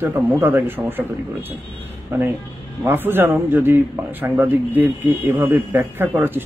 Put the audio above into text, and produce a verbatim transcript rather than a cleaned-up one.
একটা মোটা দাগের সমস্যা তৈরি করেছেন। মানে মাহফুজ আলম যদি সাংবাদিকদেরকে এভাবে ব্যাখ্যা করার চেষ্টা